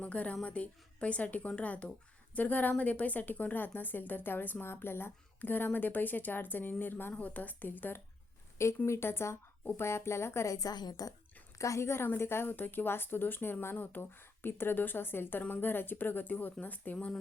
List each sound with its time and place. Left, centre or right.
0.0 s a woman's voice: left
5.4 s speech: left
8.9 s a woman's voice: left
11.5 s a woman's voice: left
12.0 s speech: left